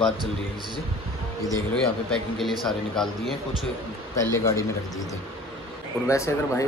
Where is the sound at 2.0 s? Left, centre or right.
Centre.